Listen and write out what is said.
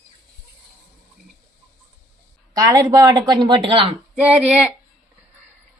Colour powder கொஞ்சம் போட்டுக்கலாம். சரி.